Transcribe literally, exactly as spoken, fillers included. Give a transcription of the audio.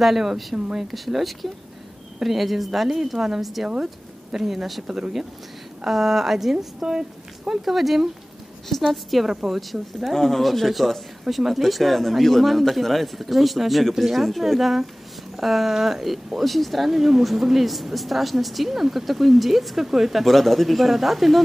Дали, в общем, мы кошелечки. Вернее, один сдали, и два нам сделают. Вернее, нашей подруге. А, один стоит... Сколько, Вадим? шестнадцать евро получился, да? Ага, вообще класс. В общем, отлично. Такая она милая, мне она так нравится, такая просто Женщина очень мега позитивный человек. приятная, Да. А, очень странный у нее муж. Он выглядит страшно стильно, он как такой индеец какой-то. Бородатый причем. Бородатый, но